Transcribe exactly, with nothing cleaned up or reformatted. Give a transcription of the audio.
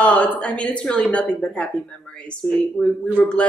Oh, I mean, it's really nothing but happy memories. We, we, we were blessed.